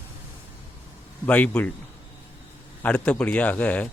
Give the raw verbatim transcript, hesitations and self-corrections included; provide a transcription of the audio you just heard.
Bible. அடுத்தபடியாக.